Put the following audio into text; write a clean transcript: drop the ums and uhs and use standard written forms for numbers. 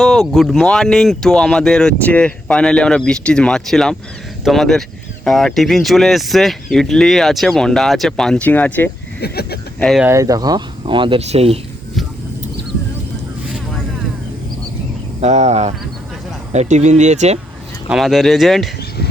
তো good morning. তো আমাদের হচ্ছে ফাইনালি আমরা বৃষ্টি মারছিলাম, তো আমাদের টিফিন চলে এসছে। ইডলি আছে, বন্ডা আছে, পাঞ্চিং আছে। এই এই দেখো আমাদের সেই হ্যাঁ টিফিন দিয়েছে আমাদের এজেন্ট।